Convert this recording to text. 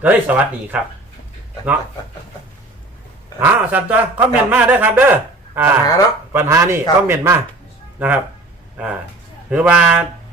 ก็เลยสวัสดีครับ เนาะ อ้าวสัตว์ตัวคอมเมนต์มาเด้อครับเด้อ ปัญหาเนาะ ปัญหานี่ ครับ คอมเมนต์มานะครับ ถือว่า